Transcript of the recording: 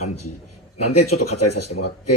感じなんで、ちょっと割愛させてもらって。